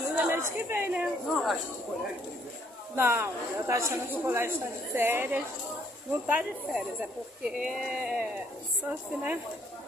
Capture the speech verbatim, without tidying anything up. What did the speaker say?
Julho é mês que vem, né? Não, acho que o colégio tá de férias. Não, ela tá achando que o colégio tá de férias. Não tá de férias, é porque é surf, né?